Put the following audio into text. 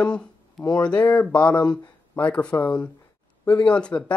More there, bottom, microphone. Moving on to the back.